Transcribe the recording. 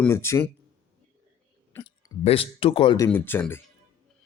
మిర్చి best quality మిర్చి అండి.